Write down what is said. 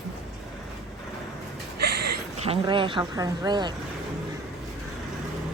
ครั้งแรกครับครั้งแรก